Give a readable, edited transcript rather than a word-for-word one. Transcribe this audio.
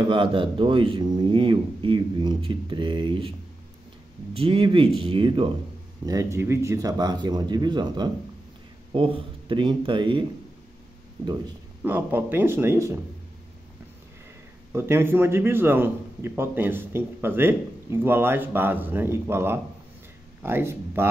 Elevado a 2023 dividido, ó, né? Dividido, essa barra aqui é uma divisão, tá? Por 32. Uma potência, não é isso? Eu tenho aqui uma divisão de potência. Tem que fazer igualar as bases, né? Igualar as